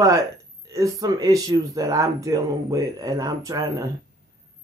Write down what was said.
But it's some issues that I'm dealing with, and I'm trying to